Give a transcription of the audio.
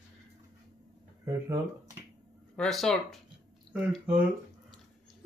Red salt. Red salt. Red salt.